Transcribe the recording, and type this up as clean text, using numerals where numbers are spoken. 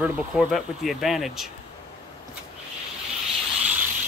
Convertible Corvette with the Advantage.